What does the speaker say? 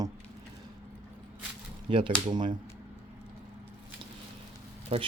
Я так думаю. Так.